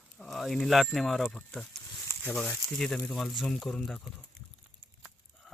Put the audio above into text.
हिने लात नाही मारावं फक्त. हे बघा, तिथे मी तुम्हाला झूम करून दाखवतो.